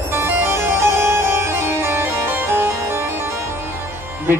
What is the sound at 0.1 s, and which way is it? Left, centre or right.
Harpsichord, right.